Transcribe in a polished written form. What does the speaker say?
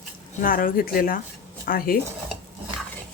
नारळ घेतलेला आहे.